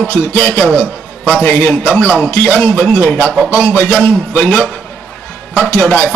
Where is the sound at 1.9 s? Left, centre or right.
Left.